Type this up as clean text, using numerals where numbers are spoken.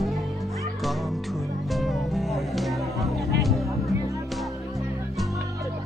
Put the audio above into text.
กองทุนแม่